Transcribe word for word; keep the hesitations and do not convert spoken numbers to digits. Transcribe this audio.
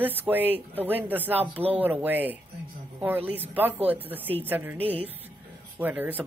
This way, the wind does not blow it away, or at least buckle it to the seats underneath, where there is a